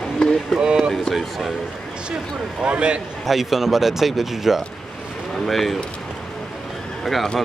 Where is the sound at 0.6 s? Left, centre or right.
Right.